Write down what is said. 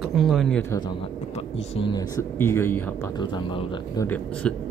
东关列车长111年11月1号，八度站6点4。